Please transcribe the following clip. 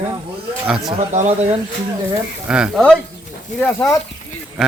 আচ্ছা। মাথার ডালা দেখেন, শিং দেখেন। হ্যাঁ। ওই কি রে আসাদ?